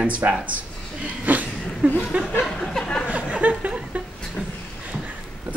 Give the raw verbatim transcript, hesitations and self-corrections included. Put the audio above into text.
Fats.